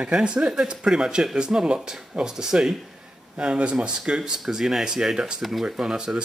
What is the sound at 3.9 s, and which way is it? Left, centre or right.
Speech, right.